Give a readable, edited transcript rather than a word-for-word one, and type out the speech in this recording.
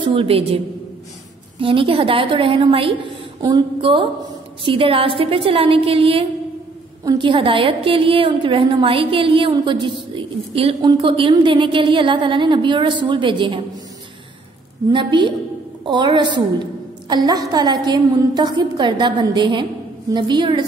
रसूल भेजे, यानी कि हदायत और रहनुमाई, उनको सीधे रास्ते पे चलाने के लिए, उनकी हदायत के लिए, उनकी रहनुमाई के लिए, उनको इल्म देने के लिए अल्लाह ताला ने नबी और रसूल भेजे हैं। नबी और रसूल अल्लाह ताला के मुंतखब करदा बंदे हैं। नबी और